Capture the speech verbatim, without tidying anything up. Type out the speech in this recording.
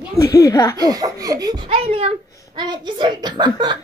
Yeah. Hey, Liam. I meant just.